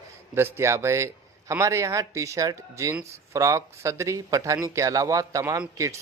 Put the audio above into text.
दस्तयाब है। हमारे यहाँ T shirt, jeans, frock, सदरी, पठानी के अलावा तमाम किट्स।